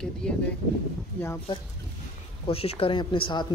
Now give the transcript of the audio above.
के दिए गए यहाँ पर। कोशिश करें अपने साथ।